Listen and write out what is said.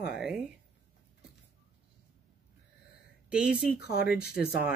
By Daisy Cottage Design.